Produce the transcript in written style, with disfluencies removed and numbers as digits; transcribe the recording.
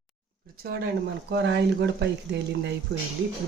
ఇప్పుడు చూడండి, మన కూర ఆయిల్ కూడా పైకి తేలింది, అయిపోయింది. ఇప్పుడు.